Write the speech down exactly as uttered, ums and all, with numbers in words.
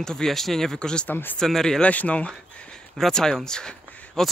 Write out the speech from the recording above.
To wyjaśnienie wykorzystam scenerię leśną. Wracając. O co